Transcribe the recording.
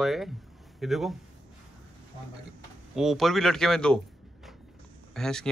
ये देखो वो ऊपर भी लटके हुए दो भैंस की।